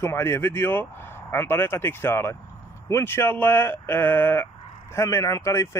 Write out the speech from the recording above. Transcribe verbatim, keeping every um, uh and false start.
عليه فيديو عن طريقة اكثاره، وان شاء الله آه همين عن قريب.